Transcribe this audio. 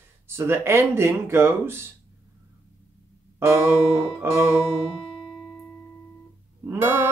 So the ending goes O, O, 9.